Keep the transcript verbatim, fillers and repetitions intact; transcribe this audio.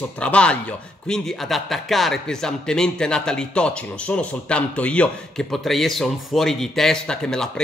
Travaglio. Quindi ad attaccare pesantemente Nathalie Tocci non sono soltanto io, che potrei essere un fuori di testa che me la prendo.